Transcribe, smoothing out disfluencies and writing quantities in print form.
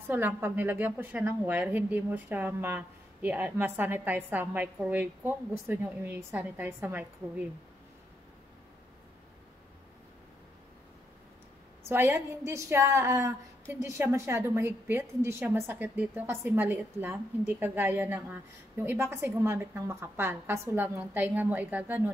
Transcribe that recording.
So lang, pag nilagyan ko siya ng wire, hindi mo siya ma-sanitize sa microwave kung gusto nyo i-sanitize sa microwave. So ayan, hindi siya masyado mahigpit, hindi siya masakit dito kasi maliit lang, hindi kagaya ng yung iba kasi gumamit ng makapal. Kaso lang ang tainga mo ay gaganon.